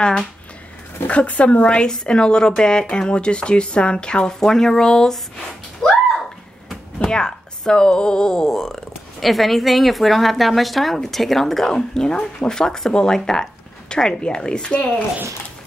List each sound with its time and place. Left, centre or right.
1.0 s a woman's voice: left; by 5.2 s centre
5.8 s a sound: centre
7.1 s speech: centre